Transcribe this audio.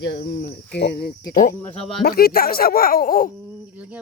Kita Oh, masawa. Makita ang sawa, oo.